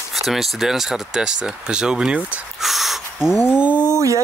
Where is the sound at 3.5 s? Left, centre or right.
Centre.